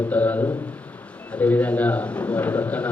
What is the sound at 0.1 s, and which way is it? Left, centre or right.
A man's voice, centre.